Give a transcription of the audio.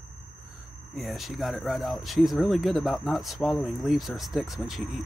Yeah, she got it right out. She's really good about not swallowing leaves or sticks when she eats.